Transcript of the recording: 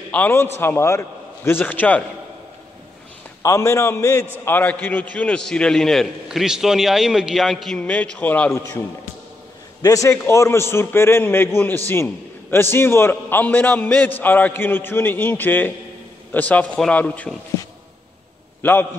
Անոնց համար կը զղջար։ Ամենամեծ առաքինութիւնը, սիրելիներ, քրիստոնեայի մը կեանքի մէջ խոնարհութիւնն է։ Տեսէք, օր մը սուրբերէն մէկուն ըսին, ըսին, որ ամենամեծ առաքինութիւնը ի՞նչ է, ըսաւ՝ խոնարհութիւն։ Լաւ,